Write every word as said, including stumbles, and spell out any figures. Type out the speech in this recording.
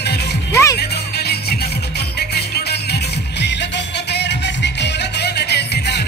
ఏయ్!